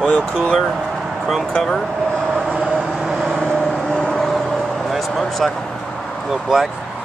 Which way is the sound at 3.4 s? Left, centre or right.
Centre.